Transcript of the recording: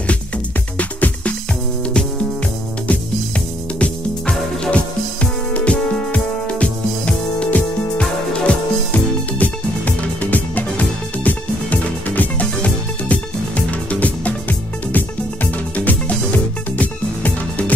(no speech)